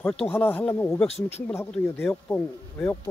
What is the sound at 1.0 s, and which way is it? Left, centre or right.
Speech, left.